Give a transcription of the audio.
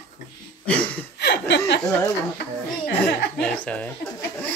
Eso es.